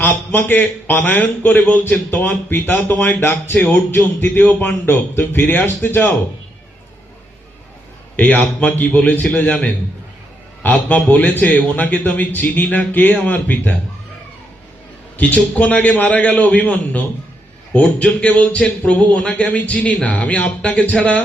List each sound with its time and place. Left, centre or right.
0.0 s a man's voice: left
8.1 s a man's voice: left
15.2 s a man's voice: left